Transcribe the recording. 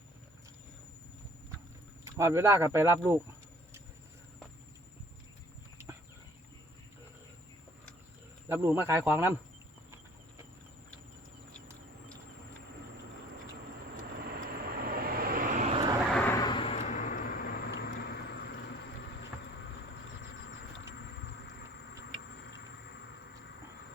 ฮอดเวลาก็ไปรับลูก รับลูกมาขายของนำ